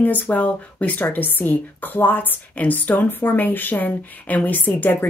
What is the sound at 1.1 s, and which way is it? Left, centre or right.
A woman's voice, left.